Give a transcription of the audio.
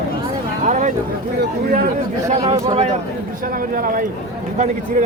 আরে ভাই, তুই বিশ্বাস না ভাই, বিশ্বাস না করি ভাই, দোকানে কি?